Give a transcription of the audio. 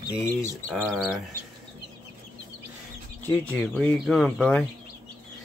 These are... Juju, where you going, boy?